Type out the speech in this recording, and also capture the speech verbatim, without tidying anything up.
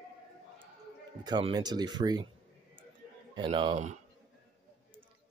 Become mentally free, and, um,